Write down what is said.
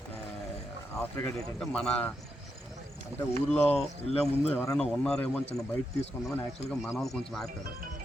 Africa date అంటే మన అంటే ఊర్లో వెళ్ళే ముందు ఎవరైనా ఉన్నారేమో అని చిన్న బయట తీసుకుందామని యాక్చువల్గా మన వాళ్ళు కొంచెం ఆపారు.